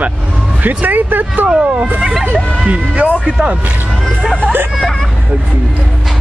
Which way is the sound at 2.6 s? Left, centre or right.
Right.